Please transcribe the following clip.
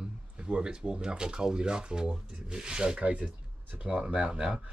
Whether it's warm enough or cold enough, or it's okay to plant them out now.